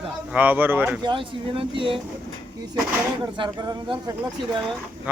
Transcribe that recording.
हा, बरोबर आहे. आमची अशी विनंती आहे की शेतकऱ्याकडे सरकारनं जर लक्ष द्यावं.